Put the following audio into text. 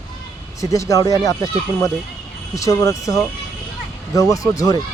सिद्धेश गावडे यांनी आपल्या स्टेटमेंटमध्ये किशोर वरकसह गवस व झोरे.